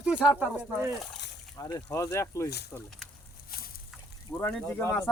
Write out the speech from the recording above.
তুই ছাড় তারস না। আরে হজ এক লই চলে। গোরানির দিকে মাছ।